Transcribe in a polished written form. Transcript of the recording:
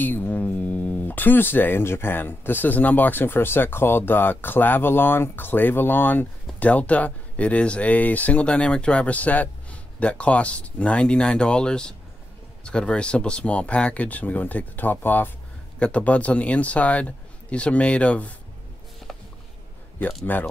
Tuesday in Japan. This is an unboxing for a set called Clavelon Delta. It is a single dynamic driver set that costs $99. It's got a very simple small package. Let me go and take the top off. Got the buds on the inside. These are made of, metal.